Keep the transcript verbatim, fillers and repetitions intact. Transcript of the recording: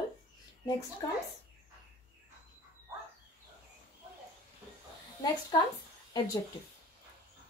Next comes next comes adjective.